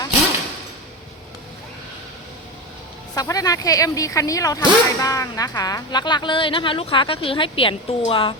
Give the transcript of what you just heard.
ศักดิ์พัฒนา KMD คันนี้เราทำอะไรบ้างนะคะ หลักๆเลยนะคะ ลูกค้าก็คือให้เปลี่ยนตัว